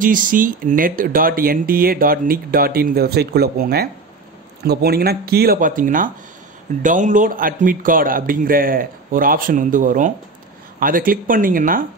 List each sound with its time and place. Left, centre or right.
0.0 s speech: right